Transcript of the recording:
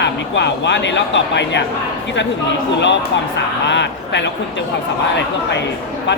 ามดีกว่าว่าในรอบต่อไปเนี่ยที่จะถึงนี้คือรอบความสามารถ แต่ละคนเตรียมความสามารถอะไรเพื่อไปฟาด